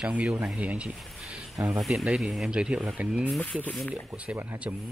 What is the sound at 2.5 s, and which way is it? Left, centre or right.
Speech, centre.